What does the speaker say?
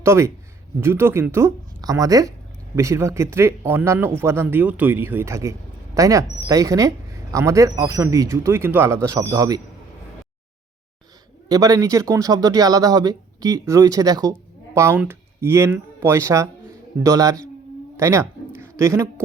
তবে জুতো কিন্তু আমাদের বেশিরভাগ ক্ষেত্রে অন্যান্য উপাদান দিয়েও তৈরি হয়ে থাকে, তাই না? তাই এখানে আমাদের অপশন ডি জুতোই কিন্তু আলাদা শব্দ হবে। এবারে নিচের কোন শব্দটি আলাদা হবে কি রয়েছে দেখো, পাউন্ড, ইয়েন, পয়সা, ডলার, তাই না? তো এখানে।